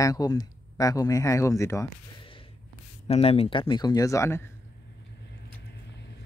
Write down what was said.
3 hôm hay 2 hôm gì đó. Năm nay mình cắt mình không nhớ rõ nữa.